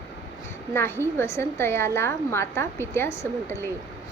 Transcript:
नाही व्यसन तयाला मातापित्यास म्हटले.